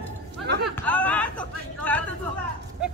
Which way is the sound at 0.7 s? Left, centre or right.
Centre.